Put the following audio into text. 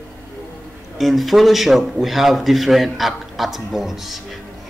In Photoshop, we have different artboards.